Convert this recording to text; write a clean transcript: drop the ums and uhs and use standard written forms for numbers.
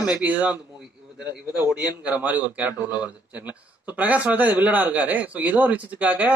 Maybe இதுதான் அந்த movie, இவதான் ஒடியன்கிற மாதிரி ஒரு கேரக்டர் உள்ள வருது, சரிங்களா? ஸோ பிரகாஷ் ராஜ் தான் வில்லனா இருக்காரு. ஸோ ஏதோ ஒரு விஷயத்துக்காக.